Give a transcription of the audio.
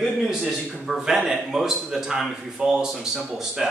Good news is you can prevent it most of the time if you follow some simple steps.